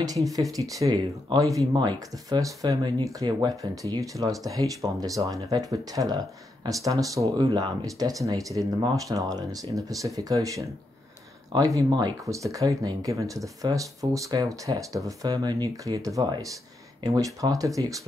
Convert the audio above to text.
1952, Ivy Mike, the first thermonuclear weapon to utilize the H-bomb design of Edward Teller and Stanislaw Ulam, is detonated in the Marshall Islands in the Pacific Ocean. Ivy Mike was the codename given to the first full-scale test of a thermonuclear device, in which part of the